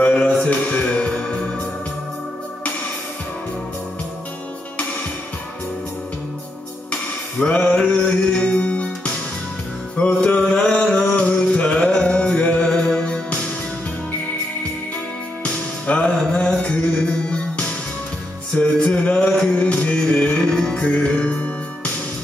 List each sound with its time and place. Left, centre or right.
0.0 s music: centre
6.9 s music: centre
10.4 s a sound: centre
10.7 s music: centre
15.4 s music: centre